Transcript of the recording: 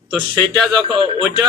তো সেটা যখন ওইটা।